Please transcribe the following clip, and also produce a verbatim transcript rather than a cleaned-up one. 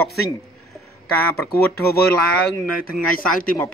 Boxing ការប្រកួតធ្វើឡើងនៅថ្ងៃសៅរ៍ទី។